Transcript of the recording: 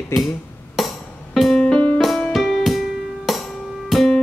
Tiếng.